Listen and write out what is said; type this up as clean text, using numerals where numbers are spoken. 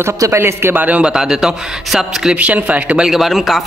सबसे पहले इसके बारे में बता देता हूँ, सब्सक्रिप्शन फेस्टिवल के बारे में। काफ़ी